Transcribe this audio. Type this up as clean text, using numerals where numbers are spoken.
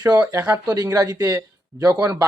1971 ইংরাজিতে যখন।